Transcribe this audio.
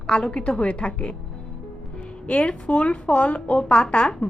আলোকিত হয়ে থাকে। এর ফুল, ফল ও পাতা।